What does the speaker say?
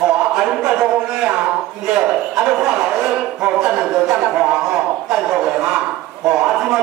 吼，啊，共恁拜托讲啊，对不对？啊，欲看老鹰，吼，等下就当看吼，拜托的哈，吼，啊，这摆。